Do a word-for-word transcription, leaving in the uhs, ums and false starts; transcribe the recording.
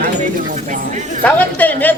தவத்தை.